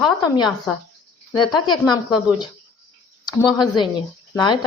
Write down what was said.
Багато м'яса, не так, як нам кладуть в магазині, знаєте.